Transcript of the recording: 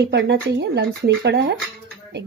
नहीं पड़ना चाहिए, लम्स नहीं पड़ा है।